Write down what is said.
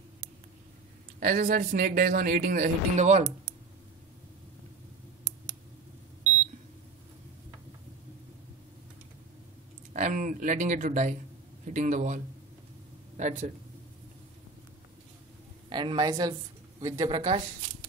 As I said, snake dies on hitting the wall. I'm letting it to die, hitting the wall. That's it. And myself, Vidya Prakash.